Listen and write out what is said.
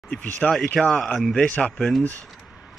If you start your car and this happens,